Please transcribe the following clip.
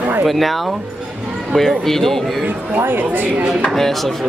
But now we're eating. Quiet. And this looks